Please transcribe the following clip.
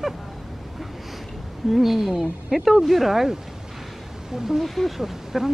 Не, это убирают. Вот он услышал, что.